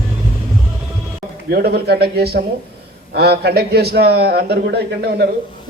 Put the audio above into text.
Beautiful conduct చేసాము. Conduct చేసిన అందరు కూడా ఇక్కడనే ఉన్నారు.